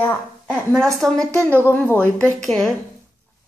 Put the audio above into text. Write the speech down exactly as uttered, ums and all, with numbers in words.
Eh, me la sto mettendo con voi perché.